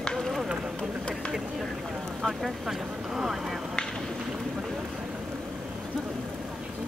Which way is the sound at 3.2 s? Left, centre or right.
Centre.